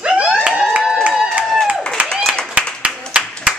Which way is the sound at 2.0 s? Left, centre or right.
Right.